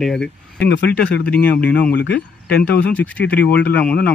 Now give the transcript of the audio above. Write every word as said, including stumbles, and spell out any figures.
கிடையாது. இங்கே ஃபில்டர்ஸ் எடுத்துட்டீங்க அப்படின்னா உங்களுக்கு ten thousand sixty three வோல்ட்டில் நம்ம வந்து.